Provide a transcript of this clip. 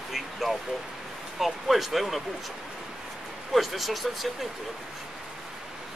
Qui dopo. Oh, questo è un abuso. Questo è sostanzialmente un abuso.